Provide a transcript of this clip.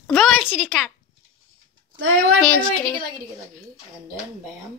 Bro, I see the cat. Wait, wait, wait, wait, dikit lagi, dikit lagi. And then bam.